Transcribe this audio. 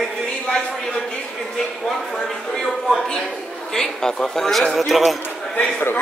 If you need lights for your other games, you can take one for every 3 or 4 people. Okay? Ah, ¿cuál fue esa otra vez? Thanks for.